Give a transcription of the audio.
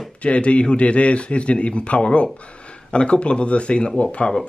JD, who did his didn't even power up. And a couple of other things that won't power up.